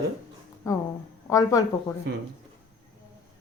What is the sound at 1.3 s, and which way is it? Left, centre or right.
Speech, centre.